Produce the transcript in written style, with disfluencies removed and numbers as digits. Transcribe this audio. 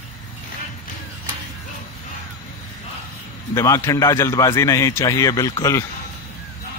दिमाग ठंडा, जल्दबाजी नहीं चाहिए बिल्कुल।